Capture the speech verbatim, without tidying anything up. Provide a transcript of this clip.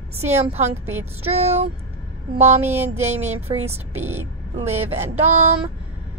C M Punk beats Drew. Mommy and Damian Priest beat Liv and Dom.